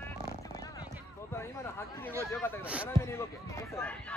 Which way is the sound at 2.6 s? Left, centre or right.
Centre.